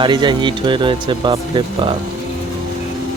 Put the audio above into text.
গাড়ি যা হিট হয়ে রয়েছে, বাপ রে বাপ।